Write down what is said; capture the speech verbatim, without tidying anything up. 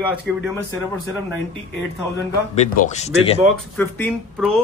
आज के वीडियो में सिर्फ और सिर्फ ninety eight thousand का। With box. With box fifteen pro.